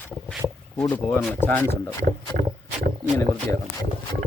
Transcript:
കൂട് പോകാനുള്ള ചാൻസ് ഉണ്ട്. ഇങ്ങനെ വൃത്തിയാക്കണം.